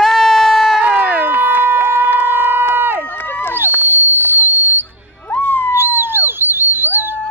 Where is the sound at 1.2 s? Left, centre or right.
Right.